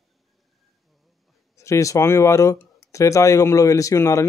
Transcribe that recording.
శ్రీ స్వామివారు త్రేతాయుగంలో వెలిసి ఉన్నారని.